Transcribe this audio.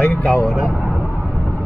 Cái cầu rồi đó.